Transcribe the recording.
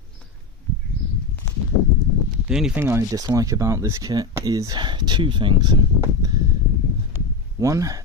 The only thing I dislike about this kit is two things. One,